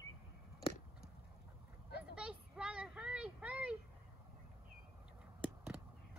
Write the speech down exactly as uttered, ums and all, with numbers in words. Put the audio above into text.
There's a base runner. Hurry, hurry.